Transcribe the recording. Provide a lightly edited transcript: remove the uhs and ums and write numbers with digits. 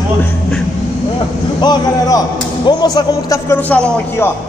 Ó, galera, ó. Vou mostrar como que tá ficando o salão aqui, ó.